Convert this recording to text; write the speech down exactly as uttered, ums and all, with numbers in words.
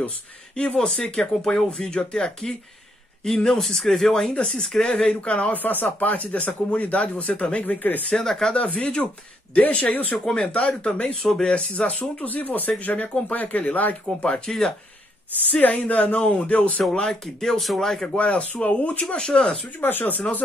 E você que acompanhou o vídeo até aqui e não se inscreveu ainda, se inscreve aí no canal e faça parte dessa comunidade. Você também que vem crescendo a cada vídeo. Deixe aí o seu comentário também sobre esses assuntos. E você que já me acompanha, aquele like, compartilha. Se ainda não deu o seu like, dê o seu like agora, é a sua última chance. Última chance, senão você